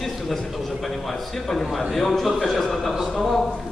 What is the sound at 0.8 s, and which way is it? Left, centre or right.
A man's voice, centre.